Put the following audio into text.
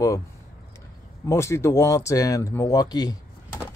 Mostly DeWalt and Milwaukee.